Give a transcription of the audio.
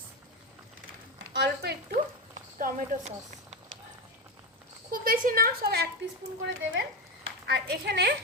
অল্প একটু tomato sauce, খুব বেশি না, সব 1 স্পুন করে দেবেন। আর এখানে